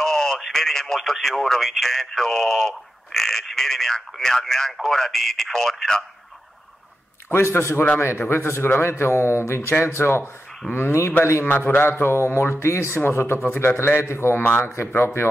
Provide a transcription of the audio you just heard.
Si vede che è molto sicuro Vincenzo, si vede ne ha ancora di forza. Questo sicuramente è un Vincenzo Nibali maturato moltissimo sotto il profilo atletico, ma anche proprio